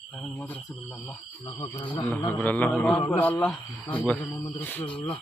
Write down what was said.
মুহাম্মদ রাসূলুল্লাহ। আল্লাহু আকবার, আল্লাহু আকবার, আল্লাহ। আকবার। মোহাম্মদ রাসূলুল্লাহ।